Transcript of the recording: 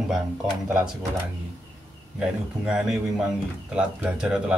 Bangkong telat sekolah iki. Enggak ini hubungannya kuwi mang iki, telat belajar atau telat.